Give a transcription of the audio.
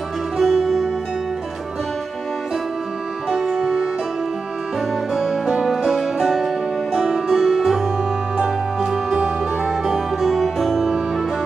(no speech)